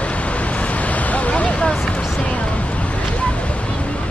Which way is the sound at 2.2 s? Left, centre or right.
Left.